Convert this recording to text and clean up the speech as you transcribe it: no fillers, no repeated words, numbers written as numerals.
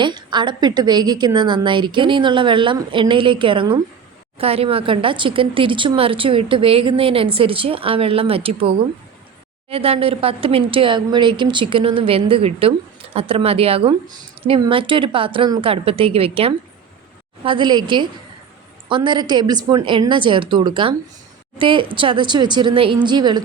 അടപ്പിട്ട് വേവിക്കുന്നത് നന്നായിരിക്കും. ഇനിയുള്ള വെള്ളം എണ്ണയിലേക്ക് ഇറങ്ങും. കാര്യമാക്കണ്ട, ചിക്കൻ തിരിച്ചും മറിച്ചും ഇട്ട് വേകുന്നതിനനുസരിച്ച് ആ വെള്ളം വറ്റിപ്പോകും. ഏതാണ്ട് ഒരു 10 മിനിറ്റ് ആകുമ്പോഴേക്കും ചിക്കൻ ഒന്ന് വെന്ത് കിട്ടും. അത്ര മതിയാകും. ഇനി മറ്റൊരു പാത്രം നമുക്ക് അടുപ്പത്തേക്ക് വെക്കാം. അതിലേക്ക് 1.5 ടേബിൾ സ്പൂൺ എണ്ണ ചേർത്ത് കൊടുക്കാം. നേരത്തെ ചതച്ച് വെച്ചിരുന്ന ഇഞ്ചി വെളുത്തുള്ളി.